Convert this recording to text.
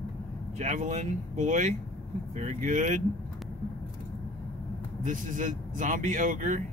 Javelin boy. Very good. This is a zombie ogre.